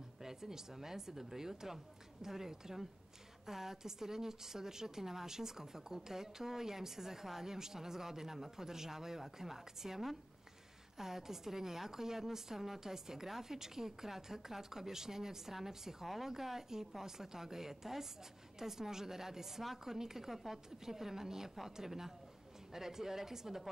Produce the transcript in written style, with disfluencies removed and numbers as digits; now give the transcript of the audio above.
Predsedništva Mense. Dobro jutro. Dobro jutro. Testiranje će se održati na Mašinskom fakultetu. Ja im se zahvaljujem što nas godinama podržavaju ovakvim akcijama. Testiranje je jako jednostavno, test je grafički, kratko objašnjenje od strane psihologa i posle toga je test. Test može da radi svako, nikakva priprema nije potrebna. Rekli smo da